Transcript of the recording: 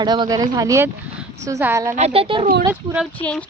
झाडं वगैरे झाली आहेत, सो जायला नाही आता तर रोडच पुरा चेंज.